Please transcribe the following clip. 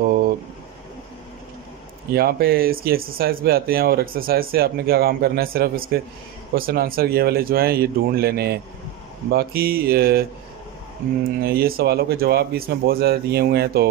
तो यहाँ पे इसकी एक्सरसाइज पे आते हैं और एक्सरसाइज से आपने क्या काम करना है, सिर्फ इसके क्वेश्चन आंसर ये वाले जो हैं ये ढूंढ लेने हैं। बाकी ये सवालों के जवाब भी इसमें बहुत ज़्यादा दिए हुए हैं, तो।